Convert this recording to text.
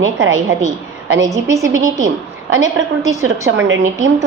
કરાઈ હતી અને જીપીસીબીની ટીમ અને પ્રકૃતિ સુરક્ષા મંડળની ટીમ.